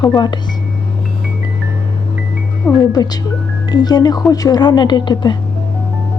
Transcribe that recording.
Ховатись. Вибач, я не хочу ранити тебе.